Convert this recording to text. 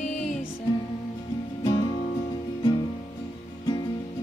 Reason.